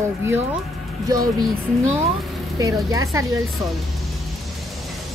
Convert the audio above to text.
Llovió, lloviznó, pero ya salió el sol.